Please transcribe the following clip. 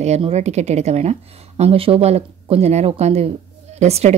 200 ரூவா டிக்கெட் எடுக்க வேணாம். அங்கே ஷோபாவில் கொஞ்சம் நேரம் உட்காந்து ரெஸ்ட்.